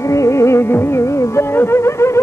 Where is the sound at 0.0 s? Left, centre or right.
Left.